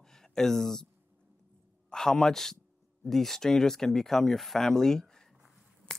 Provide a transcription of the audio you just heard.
Is how much these strangers can become your family.